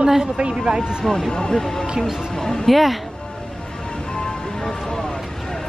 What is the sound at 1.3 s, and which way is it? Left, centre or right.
Speech, left.